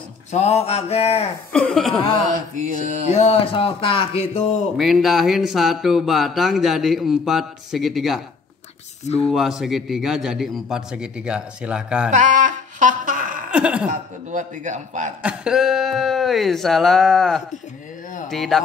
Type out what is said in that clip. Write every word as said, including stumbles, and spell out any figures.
Sok age. Ah, kieu. Yo sok tah kitu. Mindahin satu batang jadi empat segitiga. Dua segitiga jadi empat segitiga. Silahkan. Satu, dua, tiga, empat. Hei, salah. Iya. Tidak.